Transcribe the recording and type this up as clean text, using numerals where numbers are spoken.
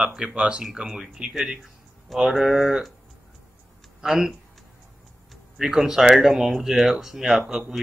आपके पास इनकम हुई, ठीक है जी। और अनरिकनसाइल्ड अमाउंट जो है उसमें आपका कोई